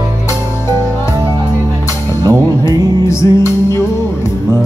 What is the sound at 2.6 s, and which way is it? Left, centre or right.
Music, left.